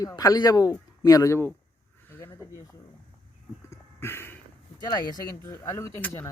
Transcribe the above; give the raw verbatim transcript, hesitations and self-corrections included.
ফালি যাব, মিয়াল হৈ যাব। সেইকাৰণেতো দি আছোঁ। এতিয়া লাগি আছে, কিন্তু আলুকেইটা সিজা নাই।